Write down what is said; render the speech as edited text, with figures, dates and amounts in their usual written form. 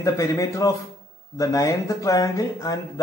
The perimeter of the ninth triangle and